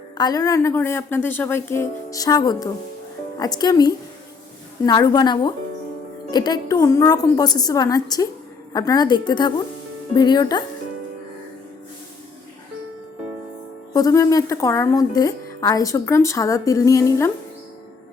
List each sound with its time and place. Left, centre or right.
0.2 s a woman's voice: centre
13.9 s a woman's voice: centre